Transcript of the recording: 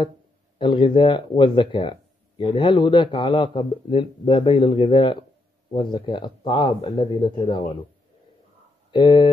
الغذاء والذكاء، يعني هل هناك علاقة ما بين الغذاء والذكاء، الطعام الذي نتناوله؟